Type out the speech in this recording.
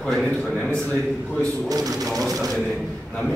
Koje nitko ne misli i koji su okrutno ostavljeni na.